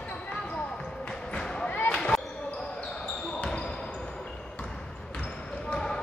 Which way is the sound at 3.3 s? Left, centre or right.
Left.